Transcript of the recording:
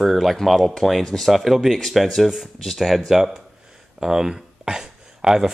For like model planes and stuff. It'll be expensive, just a heads up. I have a